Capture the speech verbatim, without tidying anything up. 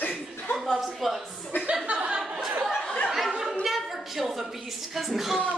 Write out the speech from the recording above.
Loves books. I would never kill the beast, because calm.